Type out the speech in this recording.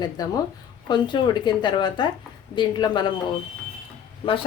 ఇద్దాము. కొంచెం ఉడికిన తర్వాత దీంట్లో మనము మసాలా.